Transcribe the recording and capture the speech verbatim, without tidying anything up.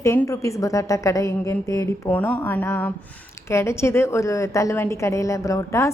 Ten rupees parotta கடை எங்கேன்னு தேடி போனோம். ஆனால் கிடைச்சிது ஒரு தள்ளுவண்டி கடையில் பரோட்டா.